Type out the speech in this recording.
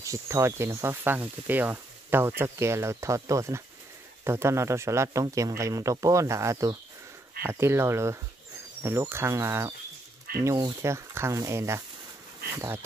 Chỉ thò chỉ nó phát phang chỉ bây giờ tàu cho kia là thò to nè tàu cho nó đâu sợ là trong chuyện cái một đồ bốn là tụ à tí lâu rồi lúc khăng à nhu chứ khăng mẹ đã.